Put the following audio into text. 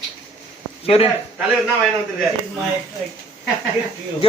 Suriyan. தலைவர் தான் வாங்கிட்டு வந்திருக்காரு. This is my gift to you.